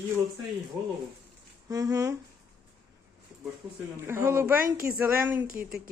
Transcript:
Їло це і голову. Угу. Башку сильно не хавало. Голубенький, зелененький такий.